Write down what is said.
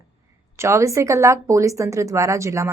24 કલાક પોલીસ તંત્ર દ્વારા જિલ્લામાં.